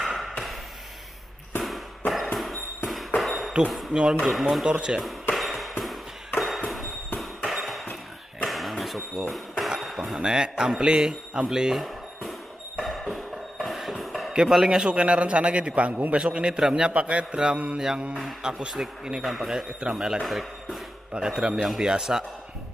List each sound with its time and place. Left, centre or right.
0.0 s a sound: centre
1.6 s a sound: centre
3.9 s speech: centre
4.3 s speech: centre
4.6 s speech: centre
5.3 s ping: centre
7.2 s music: centre
8.5 s a sound: centre
9.9 s speech: centre
12.8 s music: centre
14.5 s a man's voice: centre
17.7 s speech: centre
20.2 s speech: centre
21.1 s speech: centre